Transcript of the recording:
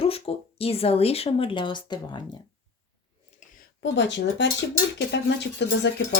Кружку і залишимо для остивання. Побачили перші бульки, так начебто дозакипали.